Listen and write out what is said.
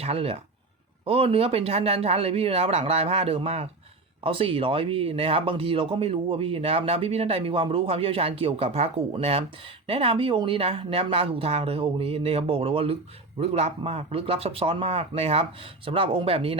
ชั้นเลยอะ โอ้เนื้อเป็นชั้นชั้นชั้นเลยพี่นะครับหลังลายผ้าเดิมมาก เอา400พี่นะครับ บางทีเราก็ไม่รู้อะพี่นะครับนะพี่ๆท่านใดมีความรู้ความเชี่ยวชาญเกี่ยวกับพระกุนะครับแนะนำพี่องค์นี้นะแนะนำมาถูกทางเลยองค์นี้นะครับบอกเลยว่าลึกลับมาก ลึกลับซับซ้อนมากนะครับสำหรับองค์แบบนี้